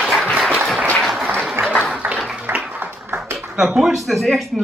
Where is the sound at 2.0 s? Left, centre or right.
Right.